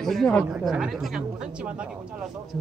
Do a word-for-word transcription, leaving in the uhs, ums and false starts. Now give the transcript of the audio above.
아래쪽에 오 센티미터만 남기고 잘라서.